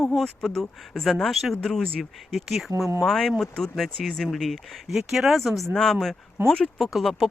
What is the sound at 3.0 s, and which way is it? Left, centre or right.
Speech, centre.